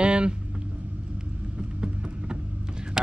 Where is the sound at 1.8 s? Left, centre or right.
Right.